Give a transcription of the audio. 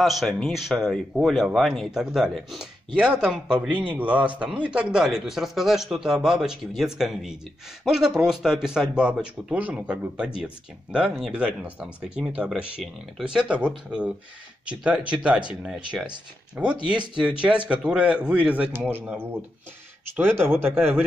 Саша, Миша и Коля, Ваня и так далее. Я там павлиний глаз, там, ну и так далее. То есть рассказать что-то о бабочке в детском виде. Можно просто описать бабочку тоже, ну как бы по-детски, да, не обязательно там с какими-то обращениями. То есть это вот читательная часть. Вот есть часть, которая вырезать можно, вот. Что это вот такая